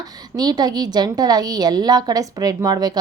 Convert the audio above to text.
ನೀಟಾಗಿ ಜೆಂಟಲಾಗಿ ಎಲ್ಲ ಕಡೆ ಸ್ಪ್ರೆಡ್ ಮಾಡಬೇಕಾಗುತ್ತೆ.